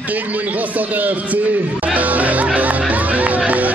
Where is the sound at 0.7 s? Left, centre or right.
Right.